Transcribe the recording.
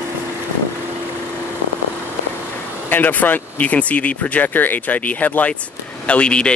And up front, you can see the projector HID headlights, LED.